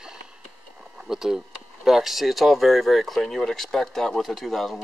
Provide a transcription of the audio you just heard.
With the back seat, it's all very, very clean. You would expect that with a 2001.